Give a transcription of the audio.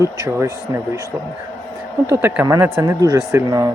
Тут чогось не вийшло в них. Ну, то таке, мене це не дуже сильно.